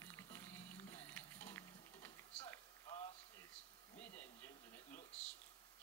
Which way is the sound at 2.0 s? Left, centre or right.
Centre.